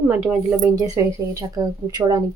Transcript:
మధ్య మధ్యలో బెంచెస్ వేసి చక్కగా కూర్చోవడానికి.